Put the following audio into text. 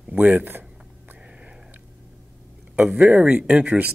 With a very interesting